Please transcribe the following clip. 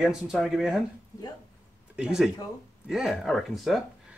Again sometime and give me a hand? Yep. Easy. Cool. Yeah, I reckon so.